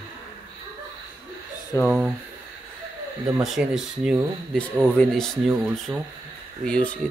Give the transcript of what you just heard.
So the machine is new. This oven is new also. We use it.